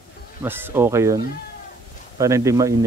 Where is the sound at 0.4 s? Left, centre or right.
Centre.